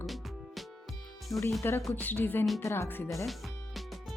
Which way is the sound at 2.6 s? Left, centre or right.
Left.